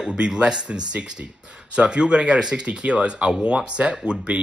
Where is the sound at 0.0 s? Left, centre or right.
Right.